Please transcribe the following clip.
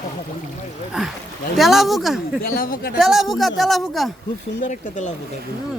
তেলাপোকা, তেলাপোকা, তেলাপোকা। খুব সুন্দর একটা তেলাপোকা কিন্তু।